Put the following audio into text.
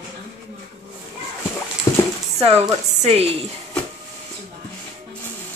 So let's see.